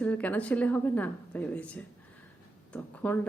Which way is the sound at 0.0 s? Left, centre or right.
Centre.